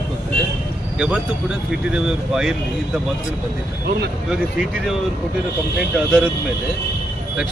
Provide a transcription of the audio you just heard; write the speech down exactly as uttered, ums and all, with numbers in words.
ಅಂದ್ರೆ ಯಾವತ್ತೂ ಕೂಡ ಸಿ ಟಿ ರವಿ ಅವ್ರ ಬಾಯಲ್ಲಿ ಇಂಥ ಮಾತುಗಳು ಬಂದಿಲ್ಲ. ಇವಾಗ ಸಿ ಟಿ ರವಿ ಅವರು ಕೊಟ್ಟಿರೋ ಕಂಪ್ಲೇಂಟ್ ಆಧಾರದ ಮೇಲೆ.